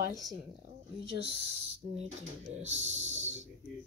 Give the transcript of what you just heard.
I see now. You just need to do this.